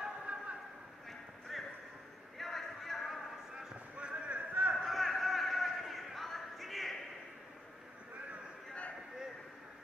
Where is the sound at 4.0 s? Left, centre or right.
Right.